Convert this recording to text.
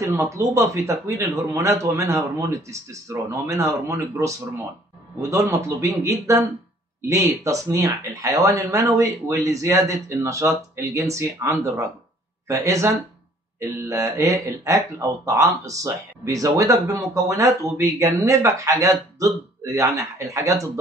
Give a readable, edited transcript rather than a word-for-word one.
المطلوبة في تكوين الهرمونات، ومنها هرمون التستوستيرون ومنها هرمون ال growth hormone، ودول مطلوبين جدا لتصنيع الحيوان المنوي ولزيادة النشاط الجنسي عند الرجل. فإذا الأكل أو الطعام الصحي بيزودك بمكونات وبيجنبك حاجات ضد، يعني الحاجات.